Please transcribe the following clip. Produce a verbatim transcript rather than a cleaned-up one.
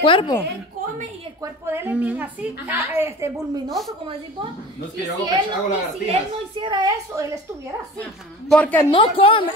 Cuerpo. Él come y el cuerpo de él es bien así, este, voluminoso, como decís vos. y No es que yo hago si él, hago y si él no hiciera eso, él estuviera así. Ajá. Porque no come.